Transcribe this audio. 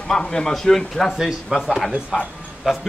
Machen wir mal schön klassisch, was er alles hat. Das